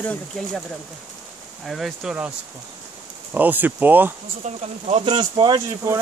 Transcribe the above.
Branca aqui, a Índia Branca. Aí vai estourar o cipó. Olha o cipó. Vou soltar meu cabelo. Olha o transporte de porã.